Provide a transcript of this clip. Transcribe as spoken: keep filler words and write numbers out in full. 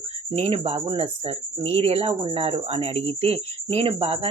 నేను బాగున్నా సార్, మీరెలా ఉన్నారు అని అడిగితే నేను బాగా.